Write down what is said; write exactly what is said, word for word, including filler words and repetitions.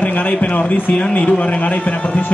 Garaipena Ordizian, hirugarren garaipena profesional.